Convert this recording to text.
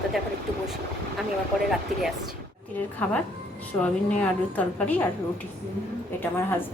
এখন একটু বসি, আমি আবার পরে রাত্রিরে আসছি। রাত্রিরের খাবার সোয়াবিন আলুর তরকারি আর রুটি। এটা আমার হাজব্যান্ড।